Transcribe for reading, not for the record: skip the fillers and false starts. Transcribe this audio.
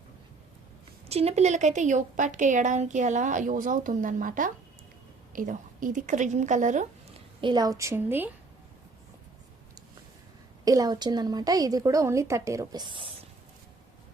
చిన్నపిల్లలకైతే yoke ప్యాట్కి వేయడానికి అలా use అవుతుందన్నమాట. ఇది క్రీమ్ కలరు ఇలా వచ్చింది, ఇలా వచ్చిందనమాట. ఇది కూడా ఓన్లీ 30 రూపీస్.